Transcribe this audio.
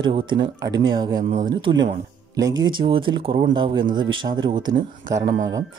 രോഗത്തിന് അടിമയാകുക എന്നതിന് തുല്യമാണ്. ലൈംഗിക ജീവിതത്തിൽ കുറവുണ്ടാവുക എന്നത് വിഷാദ രോഗത്തിന് കാരണമാകാം.